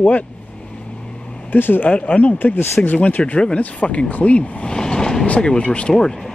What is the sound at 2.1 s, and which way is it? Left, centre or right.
Speech, left.